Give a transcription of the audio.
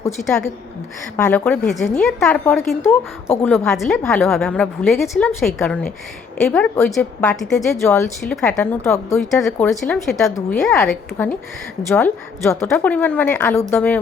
কুচিটা আগে ভালো করে ভেজে নিয়ে তারপর কিন্তু ওগুলো ভাজলে ভালো হবে, আমরা ভুলে গেছিলাম সেই কারণে। এবার ওই যে বাটিতে যে জল ছিল ফ্যাটানো টক দইটা করেছিলাম সেটা ধুয়ে আর একটুখানি জল যতটা পরিমাণ মানে আলুর দমে।